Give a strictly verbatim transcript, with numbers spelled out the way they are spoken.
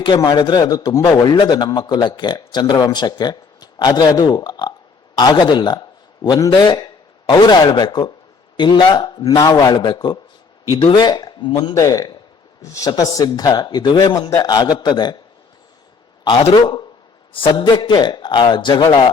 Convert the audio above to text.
ಮಾಡಿದ್ರೆ ಅದು ತುಂಬಾ ಒಳ್ಳೇದು ನಮ್ಮ ಕುಲಕ್ಕೆ, ಚಂದ್ರವಂಶಕ್ಕೆ. ಆದ್ರೆ ಅದು ಆಗೋದಿಲ್ಲ. ಒಂದೇ ಅವ್ರು ಆಳ್ಬೇಕು, ಇಲ್ಲ ನಾವು ಆಳ್ಬೇಕು. ಇದುವೇ ಮುಂದೆ ಶತಸಿದ್ಧ, ಇದುವೇ ಮುಂದೆ ಆಗುತ್ತದೆ. ಆದರೂ ಸದ್ಯಕ್ಕೆ ಆ ಜಗಳ.